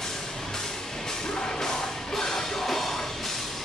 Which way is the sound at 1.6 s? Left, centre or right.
Centre.